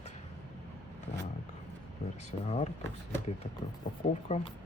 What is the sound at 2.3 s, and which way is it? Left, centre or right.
Speech, centre.